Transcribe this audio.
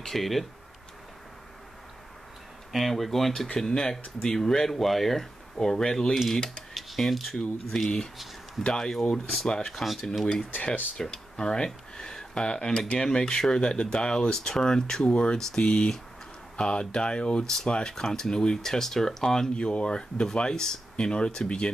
Indicated. And we're going to connect the red wire or red lead into the diode slash continuity tester. All right, and again, make sure that the dial is turned towards the diode slash continuity tester on your device in order to begin.